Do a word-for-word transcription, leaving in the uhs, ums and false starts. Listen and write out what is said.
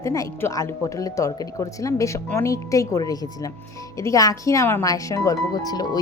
না একটু আলু পটলের তরকারি করেছিলাম, বেশ অনেকটাই করে রেখেছিলাম। এদিকে আখি না আমার মায়ের সঙ্গে গল্প করছিল ওই।